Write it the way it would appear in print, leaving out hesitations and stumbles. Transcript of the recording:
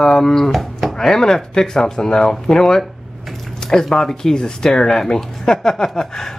I am going to have to pick something, though. You know what? This Bobby Keys is staring at me.